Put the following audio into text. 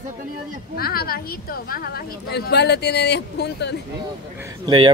Más abajito, más abajito. El palo tiene 10 puntos. Le